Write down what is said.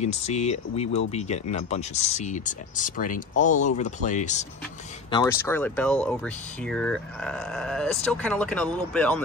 You can see we will be getting a bunch of seeds spreading all over the place. Now our Scarlet Bell over here, still kind of looking a little bit on the